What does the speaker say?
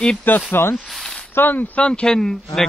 If the sun can like.